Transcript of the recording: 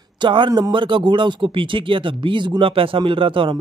4 number का घोड़ा उसको पीछे किया था, 20 गुना पैसा मिल रहा था और हम।